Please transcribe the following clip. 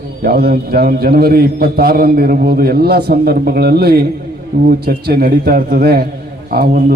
ಯಾವುದೇ ಜನವರಿ 26ರಂದು ಇರ್ಬೋದು, ಎಲ್ಲ ಸಂದರ್ಭಗಳಲ್ಲಿ ಇವು ಚರ್ಚೆ ನಡೀತಾ ಇರ್ತದೆ. ಆ ಒಂದು.